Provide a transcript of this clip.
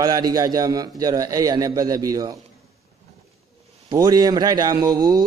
ဘာသာတိကကျတော့ အဲ့ရနဲ့ပတ်သက်ပြီးတော့ ဘိုးရင်မထိုက်တာမဟုတ်ဘူး။